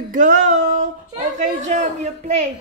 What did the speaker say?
Go! Okay, Jam, you play.